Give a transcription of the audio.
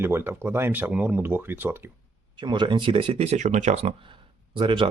Вкладаємося у норму 2%. Чи може NC 10000 одночасно заряджати?